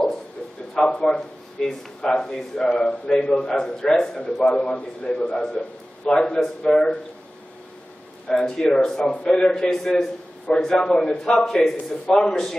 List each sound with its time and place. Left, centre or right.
0.8 s a man's voice: centre
8.3 s a man's voice: centre